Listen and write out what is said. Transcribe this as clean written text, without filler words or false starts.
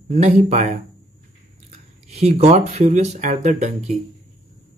नहीं पाया। He got furious at the donkey.